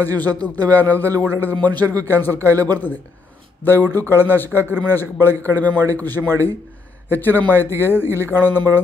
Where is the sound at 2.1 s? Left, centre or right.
Left.